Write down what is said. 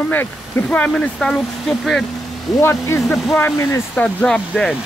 Mek the Prime Minister look stupid. What is the Prime Minister job then?